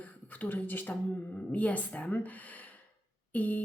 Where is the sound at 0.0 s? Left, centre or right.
Left.